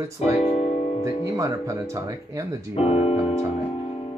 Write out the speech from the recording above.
It's like the E minor pentatonic and the D minor pentatonic.